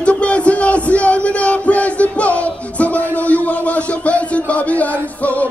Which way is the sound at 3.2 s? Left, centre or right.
Left.